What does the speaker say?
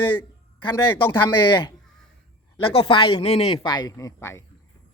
ขั้นแรกต้องทำเอ แล้วก็ไฟนี่ไฟนี่ไฟ